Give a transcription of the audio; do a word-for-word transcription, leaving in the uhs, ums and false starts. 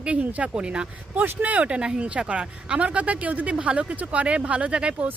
হিংসা করি না, প্রশ্নই ওঠে না হিংসা করার। আমার কথা, কেউ যদি ভালো কিছু করে, ভালো জায়গায় পৌঁছে।